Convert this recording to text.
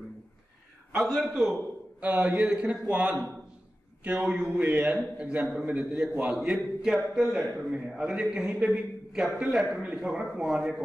अगर तो ये देखें ना, क्वान, KOUAN example में देते हैं, या क्वाल, ये कैपिटल लेटर में है। अगर ये कहीं पे भी कैपिटल लेटर में लिखा होगा ना क्वान या।